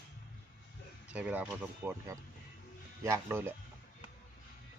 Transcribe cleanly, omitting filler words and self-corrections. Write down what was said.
ใช้เวลาพอสมควรครับ ยากด้วยแหละ